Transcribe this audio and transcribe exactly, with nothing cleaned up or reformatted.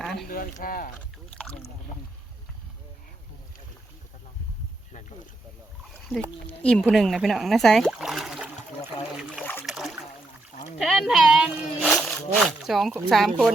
เดือนค่ะ อิ่มผู้หนึ่งนะพี่น้องนะไซ แทนแทน สองสามคน